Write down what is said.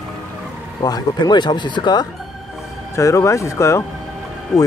와, 이거 100마리 잡을 수 있을까? 자, 여러분 할 수 있을까요? 오,